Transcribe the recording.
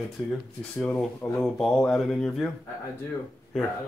To you. Do you see a little ball added in your view? I do. Here.